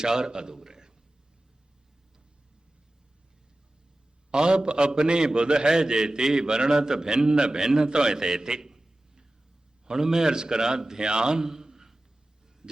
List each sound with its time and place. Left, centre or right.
0.0 s a man's voice: centre
4.3 s a man's voice: right